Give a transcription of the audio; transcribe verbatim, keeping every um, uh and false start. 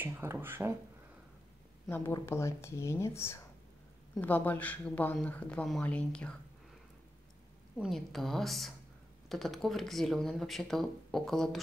Очень хорошая. Набор полотенец. Два больших банных, два маленьких. Унитаз. Вот этот коврик зеленый, он вообще-то около.